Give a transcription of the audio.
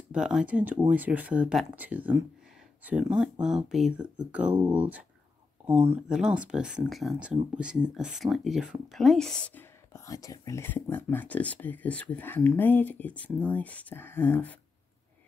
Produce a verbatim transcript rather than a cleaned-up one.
But I don't always refer back to them, so it might well be that the gold on the last Burston's lantern was in a slightly different place, but I don't really think that matters because with handmade it's nice to have.